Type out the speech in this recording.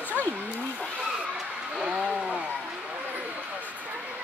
ちゃい耳。ああ。